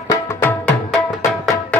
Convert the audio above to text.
(no speech)